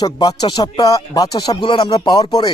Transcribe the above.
বাচ্চা সাপগুলোর আমরা পাওয়ার পরে।